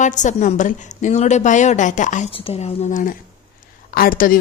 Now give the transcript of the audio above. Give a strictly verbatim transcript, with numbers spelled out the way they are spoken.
WhatsApp നമ്പറിൽ നിങ്ങളുടെ biodata അയച്ചു തരാവുന്നതാണ്. അടുത്ത.